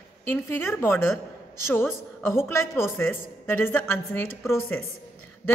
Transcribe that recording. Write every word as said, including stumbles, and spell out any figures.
Inferior border shows a hook-like process, that is the uncinate process. The